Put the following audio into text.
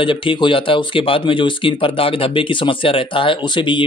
जब ठीक हो जाता है उसके बाद में जो स्किन पर दाग धब्बे की समस्या रहता है उसे भी ये